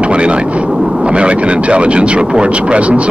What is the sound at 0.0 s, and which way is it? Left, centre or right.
Aircraft, right.